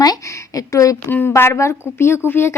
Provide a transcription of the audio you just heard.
একটু ওই বারবার কুপিয়ে কুপিয়ে।